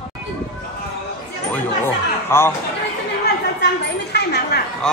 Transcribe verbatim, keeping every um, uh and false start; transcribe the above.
哎呦，好。因为这边乱糟糟的，因为太忙了。